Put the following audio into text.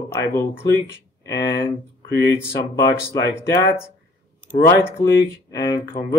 I will click and create some box like that. Right click and convert.